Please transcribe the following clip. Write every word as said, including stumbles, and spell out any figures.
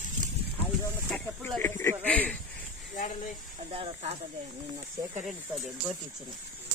ఐదు వందల కట్టె పుల్లలు వేసుకోరా. అదాడ తాతదే నిన్న శేఖరెడ్డితో ఎగ్గొట్టించిన.